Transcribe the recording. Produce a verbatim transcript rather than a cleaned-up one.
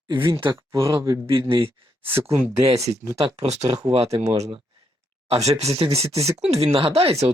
Він так поробить, бідний, секунд десять, ну так просто рахувати можна. А вже після тих десяти секунд він нагадається.